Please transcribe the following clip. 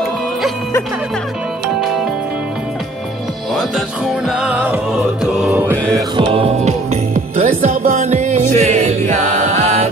אותה שכונה, אותו רחוב, תריסר בנים של.